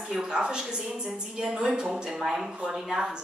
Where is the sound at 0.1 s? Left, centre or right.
Centre.